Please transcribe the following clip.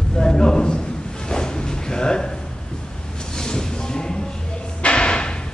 That goes. Cut. Change.